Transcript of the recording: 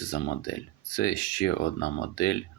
За модель? Це ще одна модель.